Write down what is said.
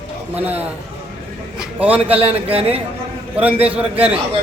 మన పవన్ కళ్యాణ్కి కానీ పురంధేశ్వరికి కానీ.